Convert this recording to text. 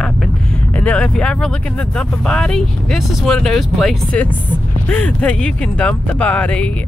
Happen. And now if you're ever looking to dump a body, this is one of those places that you can dump the body.